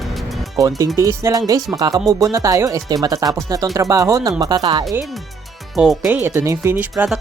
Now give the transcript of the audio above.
Konting tiis na lang guys, makakamove on na tayo, este matatapos na tong trabaho ng makakain. Okay, ito na yung finished product.